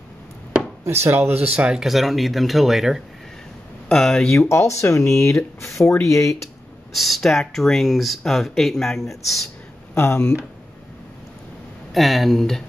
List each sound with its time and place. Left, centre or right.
0.8 s speech: right
1.5 s speech: centre
1.9 s speech: centre
4.3 s speech: left
6.9 s speech: centre
9.9 s speech: left
11.9 s speech: centre